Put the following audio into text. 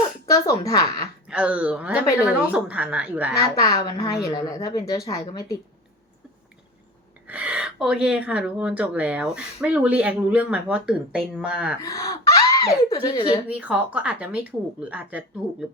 ก็สมถา เออ ก็ไปเลย มันต้องสมฐานะอยู่แล้ว หน้าตามันให้อยู่แล้วแหละ ถ้าเป็นเจ้าชายก็ไม่ติด โอเคค่ะทุกคนจบแล้ว ไม่รู้ react รู้เรื่องไหมเพราะว่าตื่นเต้นมากแบบ ตื่นเต้นอยู่เลย ที่คิดวิเคราะห์ก็อาจจะไม่ถูกหรืออาจจะถูกหรือ